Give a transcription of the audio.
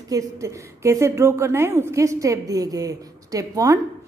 कैसे ड्रॉ करना है उसके स्टेप दिए गए। स्टेप 1।